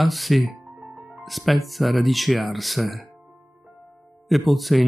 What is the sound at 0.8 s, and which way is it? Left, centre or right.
Music, right.